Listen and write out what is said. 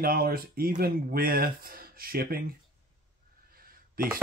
Even with shipping. The